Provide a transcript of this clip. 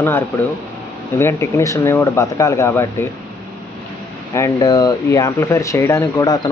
ఇప్పుడు, ఎందుకంటే టెక్నీషియన్ అనేవాడు బతకాలి కాబట్టి. అండ్ ఈ యాంప్లిఫైయర్ చేయడానికి కూడా అతను.